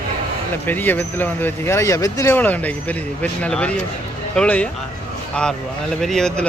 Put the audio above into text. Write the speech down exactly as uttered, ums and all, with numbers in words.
நல்ல பெரிய வெத்தில வந்து வச்சுக்கார ஐயா. வெத்தில எவ்வளோ கண்டாக்கி? பெரிய பெரிய நல்ல பெரிய எவ்வளோ ஐயா? ஆறு ரூபா. நல்ல பெரிய வெத்தில.